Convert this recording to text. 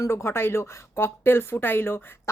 ঘটাইলো, cocktail ফুটাইলো।